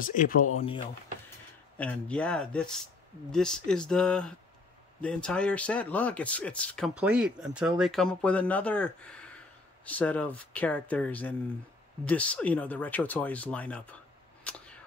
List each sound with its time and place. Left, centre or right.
0.0 s speech: left
1.8 s speech: centre
14.4 s a sound: centre